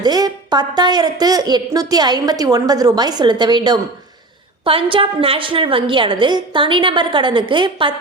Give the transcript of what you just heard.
10,859 ரூபாய் செலுத்த வேண்டும். பஞ்சாப் நேஷனல் வங்கியானது தனிநபர் கடனுக்கு